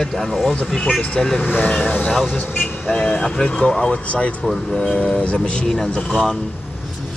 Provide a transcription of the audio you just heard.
And all the people still in the houses afraid go outside for the machine and the gun.